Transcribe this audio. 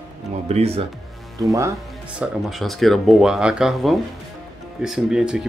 Uma brisa do mar, é uma churrasqueira boa a carvão. Esse ambiente aqui.